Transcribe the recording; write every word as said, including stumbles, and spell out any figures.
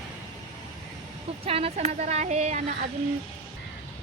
खूप छान असा नजारा आहे आणि अजून.